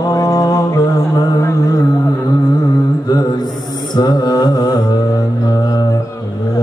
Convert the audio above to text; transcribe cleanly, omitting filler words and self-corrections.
من دساها.